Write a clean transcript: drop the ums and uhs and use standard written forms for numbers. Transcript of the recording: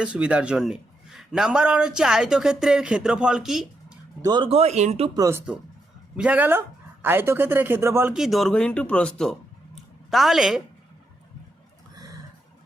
সুবিধার জন্যে। নাম্বার 1 হচ্ছে আয়তক্ষেত্রের ক্ষেত্রফল কি? দৈর্ঘ্য ইন্টু প্রস্থ। বুঝা গেল? আয়তক্ষেত্রের ক্ষেত্রফল কি? দৈর্ঘ্য ইন্টু প্রস্থ। তাহলে